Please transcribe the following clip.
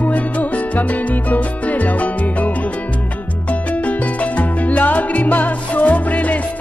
Recuerdos, caminitos de la unión. Lágrimas sobre el